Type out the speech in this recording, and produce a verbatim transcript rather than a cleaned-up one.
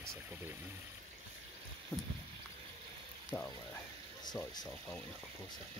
Looks like I'll do it now. That'll uh, sort itself out in a couple of seconds.